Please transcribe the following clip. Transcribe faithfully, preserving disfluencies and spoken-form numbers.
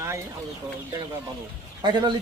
নাই, আল্লাহ তো দেখা যায় ভালো। পায়খানা।